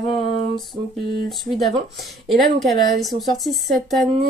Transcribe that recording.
Celui d'avant. Et là donc ils sont sortis cette année.